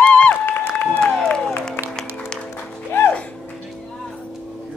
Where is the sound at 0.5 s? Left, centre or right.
Left.